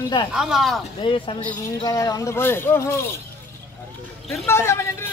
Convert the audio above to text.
ஆமா. தெய்வ சமிதி முன்பாக வந்தபோது ஓஹோ. திருமாதேவன் என்று.